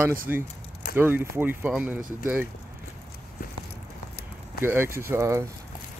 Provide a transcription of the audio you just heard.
Honestly, 30 to 45 minutes a day. Good exercise.